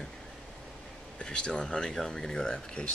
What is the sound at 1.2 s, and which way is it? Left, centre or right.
Speech, centre.